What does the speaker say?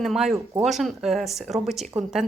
Не маю, кожен робить контент.